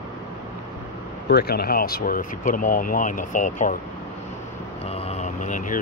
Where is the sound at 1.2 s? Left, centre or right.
Left.